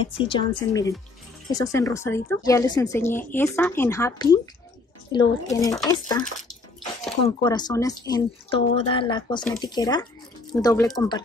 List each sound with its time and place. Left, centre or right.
0.2 s speech: centre
7.2 s speech: centre